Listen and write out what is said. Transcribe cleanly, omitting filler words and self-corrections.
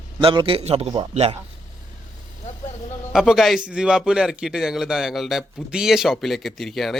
നമ്മൾക്ക് ഷോപ്പിൽ പോവാം അല്ലേ? അപ്പോൾ ഗൈസ്, ദിവാപ്പുവിനെ ഇറക്കിയിട്ട് ഞങ്ങളിതാ ഞങ്ങളുടെ പുതിയ ഷോപ്പിലേക്ക് എത്തിയിരിക്കുകയാണ്.